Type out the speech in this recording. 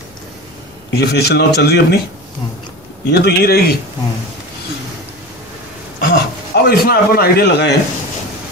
ये facial nerve चल रही है अपनी, ये तो यही रहेगी। हाँ, अब इसमें अपन आइडिया लगाएं।